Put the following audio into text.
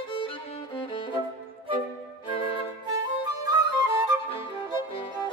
(no speech)